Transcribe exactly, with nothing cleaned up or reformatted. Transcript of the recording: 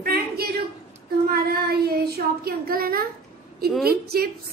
Friend, ये जो हमारा ये शॉप के अंकल है ना, इनकी चिप्स।